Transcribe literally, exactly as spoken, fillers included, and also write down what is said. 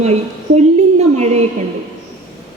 കൊല്ലുന്ന മഴയെ കണ്ടു.